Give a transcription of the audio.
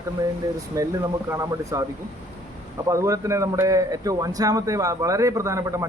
ക്കുന്നതിന്റെ ഒരു സ്മെല്ല് നമുക്ക് കാണാൻ വേണ്ടി സാധിക്കും. അപ്പോൾ അതുപോലെ തന്നെ നമ്മുടെ ഏറ്റവും അഞ്ചാമത്തെ വളരെ പ്രധാനപ്പെട്ട.